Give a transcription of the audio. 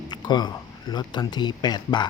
ก็ลดทันที 8 บาท